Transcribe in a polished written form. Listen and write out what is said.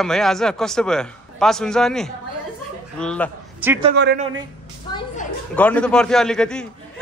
है आज कस्तो भयो? पास हुन्छ अनि? ल चिट त गरेनौ नि? गर्नु त पर्थ्यो अलिकति।